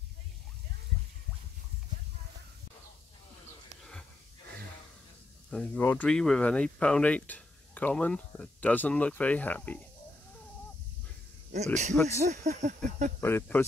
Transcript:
And Rhodri with an 8 pound 8 common that doesn't look very happy. But it puts